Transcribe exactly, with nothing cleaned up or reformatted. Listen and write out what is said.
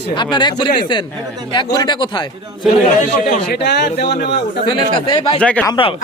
আপনার এক ভরি দিছেন, এক ভরিটা কোথায়? সেটা দেওয়া নেওয়া ছেলের কাছে। এই ভাই। জায়গা আমরা।